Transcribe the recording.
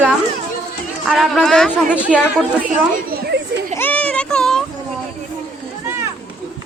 আর আপনাদের সঙ্গে শেয়ার করতেছিলাম। এই দেখো।